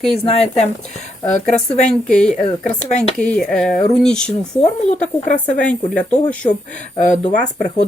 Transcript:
Знаєте, красивенький рунічну формулу, таку красивеньку, для того, щоб до вас приходили.